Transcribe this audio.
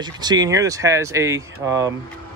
As you can see in here, this has a